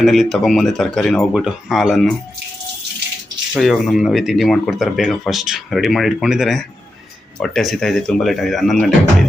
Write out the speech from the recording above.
ಮನೇಲಿ ತೊಗೊಂಬಂದೆ ತರಕಾರಿನ ಹೋಗ್ಬಿಟ್ಟು ಹಾಲನ್ನು. ಸೊ ಇವಾಗ ನಮ್ಮ ನವಿ ತಿಂಡಿ ಮಾಡಿಕೊಡ್ತಾರೆ. ಬೇಗ ಫಸ್ಟ್ ರೆಡಿ ಮಾಡಿ ಇಟ್ಕೊಂಡಿದ್ದಾರೆ. ಹೊಟ್ಟೆ ಹಸಿತಾ ಇದೆ, ತುಂಬ ಲೇಟ್ ಆಗಿದೆ, 11 ಗಂಟೆ ಆಗ್ಬಿಟ್ಟಿದೆ.